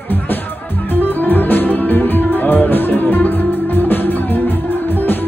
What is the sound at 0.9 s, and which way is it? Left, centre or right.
Music, left.